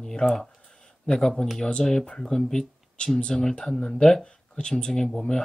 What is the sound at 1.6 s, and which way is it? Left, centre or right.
Speech, centre.